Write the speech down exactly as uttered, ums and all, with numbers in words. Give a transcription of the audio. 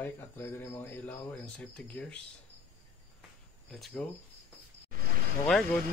Bike at ready na yung mga ilaw and safety gears. Let's go. Okay, good.